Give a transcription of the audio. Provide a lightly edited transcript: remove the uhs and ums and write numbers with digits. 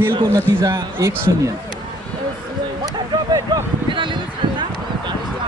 खेलको नतिजा 1-0।